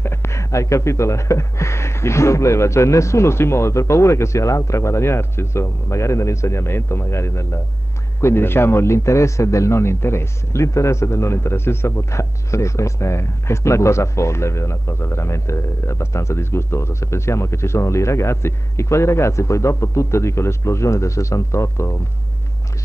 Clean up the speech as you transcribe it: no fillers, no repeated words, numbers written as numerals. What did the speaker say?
Hai capito il problema? Cioè nessuno si muove per paura che sia l'altro a guadagnarci, insomma, magari nell'insegnamento, magari nel... Quindi diciamo l'interesse del non interesse. L'interesse del non interesse, il sabotaggio. Sì, questa è una cosa folle, è una cosa veramente abbastanza disgustosa. Se pensiamo che ci sono lì i ragazzi, i quali ragazzi poi dopo tutte, dico, l'esplosione del 68, che